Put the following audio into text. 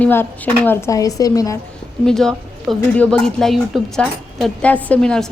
शनिवारचा आहे सेमिनार. तुम्ही जो व्हिडिओ बघितला यूट्यूबचा, तर त्याच सेमिनार.